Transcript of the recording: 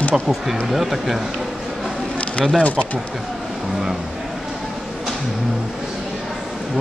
Упаковка ее, да, такая? Родная упаковка. Да. Угу.